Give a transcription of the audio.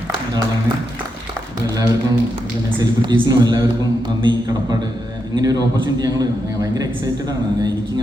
ഒരാളാണ്. അപ്പോൾ എല്ലാവർക്കും, പിന്നെ സെലിബ്രിറ്റീസിനും എല്ലാവർക്കും നന്ദി, കടപ്പാട്. ഇങ്ങനെ ഒരു ഓപ്പർച്യൂണിറ്റി, ഞങ്ങൾ ഭയങ്കര എക്സൈറ്റഡ് ആണ്. എനിക്കിങ്ങനെ.